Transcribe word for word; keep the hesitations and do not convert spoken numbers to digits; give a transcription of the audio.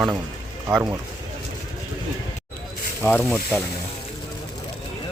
ఉంది. ఆరుమూరు ఆరుమూరు తాలండి.